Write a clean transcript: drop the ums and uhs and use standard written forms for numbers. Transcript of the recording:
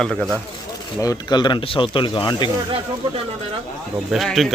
Colour కదా, light colour అంటే south వాళ్ళకి ఆంటింగ్ బెస్ట్. ఇంకా.